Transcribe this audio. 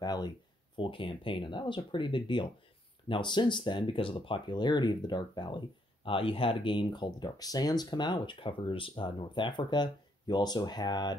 Valley full campaign, and that was a pretty big deal. Now, since then, because of the popularity of the Dark Valley, you had a game called The Dark Sands come out, which covers North Africa. You also had